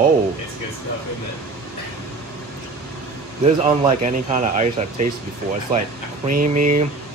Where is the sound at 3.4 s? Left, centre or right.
Right.